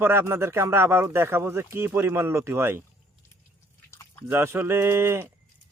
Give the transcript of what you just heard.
পরে আপনাদেরকে আমরা আবারও দেখাবো যে কি পরিমাণ লতি হয়। যে আসলে।